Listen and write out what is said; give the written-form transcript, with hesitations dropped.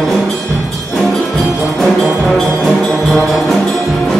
(no speech)